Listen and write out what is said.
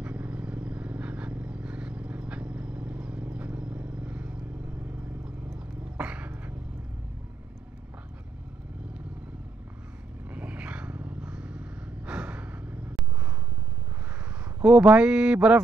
ओ भाई बर्फ।